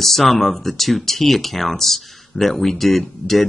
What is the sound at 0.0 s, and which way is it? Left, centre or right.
Speech, centre.